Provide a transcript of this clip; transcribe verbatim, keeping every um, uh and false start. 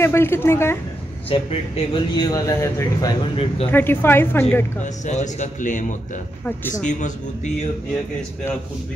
Table कितने का है? सेपरेट टेबल ये वाला है thirty five hundred का। Thirty five hundred का। और इसका क्लेम होता है। अच्छा। इसकी मजबूती ये होती है कि इस पर आप खुद भी।